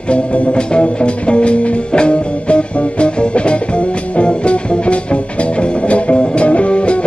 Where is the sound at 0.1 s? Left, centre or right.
Left.